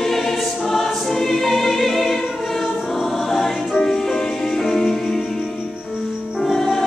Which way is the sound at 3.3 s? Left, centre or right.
Centre.